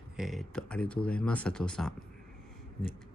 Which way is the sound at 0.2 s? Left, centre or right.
Centre.